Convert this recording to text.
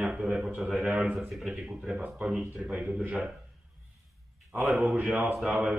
Ktoré počas aj realizácie preteku treba splniť, treba ich dodržať. Ale bohužiaľ stávajú